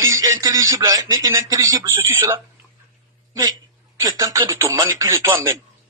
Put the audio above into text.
Intelligible, inintelligible, ceci, cela. Mais tu es en train de te manipuler toi-même.